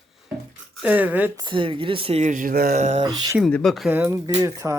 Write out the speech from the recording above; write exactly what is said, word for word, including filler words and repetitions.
Evet sevgili seyirciler. Şimdi bakın bir tane.